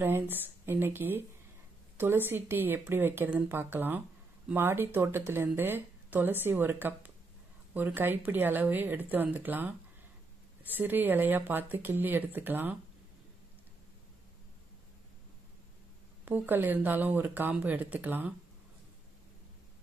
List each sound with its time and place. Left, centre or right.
0.0 s speech: centre
16.3 s speech: centre